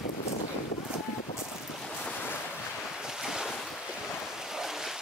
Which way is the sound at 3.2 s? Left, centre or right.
Centre.